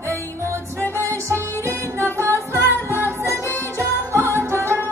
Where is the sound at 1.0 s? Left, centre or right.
Right.